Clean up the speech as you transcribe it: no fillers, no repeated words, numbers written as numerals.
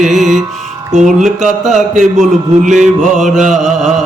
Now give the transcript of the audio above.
কলকাতা কেবল ভুলে ভরা।